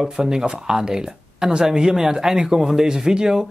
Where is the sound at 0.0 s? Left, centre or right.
Centre.